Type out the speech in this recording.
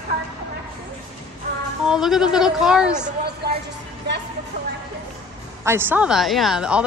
Oh, look at the little cars. The world's largest Vespa collection. I saw that, yeah. All